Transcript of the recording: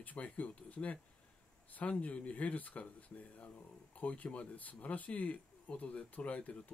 一番低い音ですね。32Hz からですね、広域まで素晴らしい音で捉えてると。